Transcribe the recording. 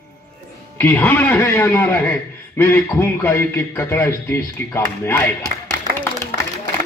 कि हम रहें या ना रहें, मेरे खून का एक एक कतरा इस देश के काम में आएगा।